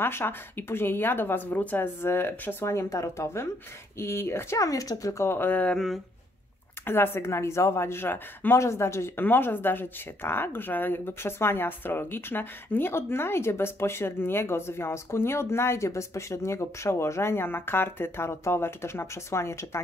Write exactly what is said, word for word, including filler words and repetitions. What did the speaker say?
Tomasza i później ja do Was wrócę z przesłaniem tarotowym. I chciałam jeszcze tylko um, zasygnalizować, że może zdarzyć, może zdarzyć się tak, że jakby przesłanie astrologiczne nie odnajdzie bezpośredniego związku, nie odnajdzie bezpośredniego przełożenia na karty tarotowe, czy też na przesłanie czytania.